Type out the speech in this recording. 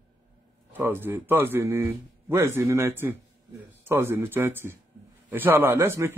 Thursday ní Wednesday ní 19. Thursday ní 20. Inshallah, let's make.